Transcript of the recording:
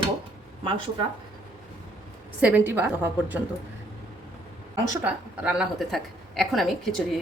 মাংসটা 70 বা হওয়া পর্যন্ত মাংসটা রান্না হতে থাক। এখন আমি খিচুড়ি।